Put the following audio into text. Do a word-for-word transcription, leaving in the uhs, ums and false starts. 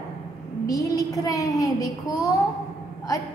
B लिख रहे हैं। देखो।